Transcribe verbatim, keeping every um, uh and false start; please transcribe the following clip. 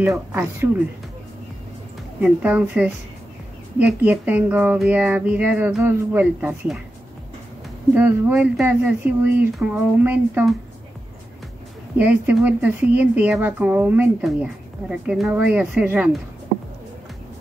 Hilo azul. Entonces, ya aquí ya tengo, ya virado dos vueltas ya. Dos vueltas, así voy a ir con aumento. Y a esta vuelta siguiente ya va con aumento ya, para que no vaya cerrando.